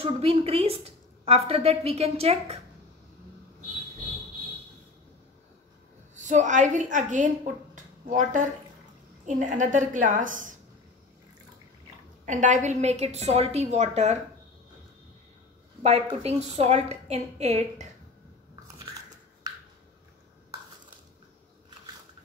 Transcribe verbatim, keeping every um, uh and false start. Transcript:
Should be increased. After that we can check. So I will again put water in another glass and I will make it salty water by putting salt in it.